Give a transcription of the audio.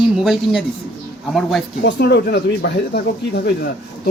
Mobile কিনে দিছি আমার ওয়াইফকে। প্রশ্নটা ওঠে না, তুমি বাইরে থাকো কি থাকো এটা না।